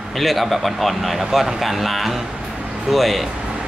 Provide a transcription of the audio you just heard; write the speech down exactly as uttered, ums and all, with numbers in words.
ให้เลือกเอาแบบอ่อนๆหน่อยแล้วก็ทำการล้าง ด้วย